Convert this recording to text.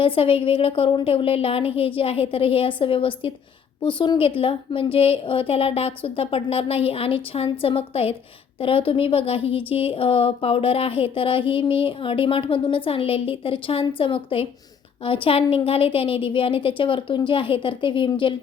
असं वेगवेगळं करून ठेवलेलं आणि हे जे आहे तर हे असं व्यवस्थित पुसून घेतलं म्हणजे त्याला डागसुद्धा पडणार नाही आणि छान चमकत आहेत. तर तुम्ही बघा, ही जी पावडर आहे तर ही मी डीमार्टमधूनच आणलेली, तर छान चमकते, छान निघाले त्याने दिवे. आणि त्याच्यावरतून जे आहे तर ते विम जेल.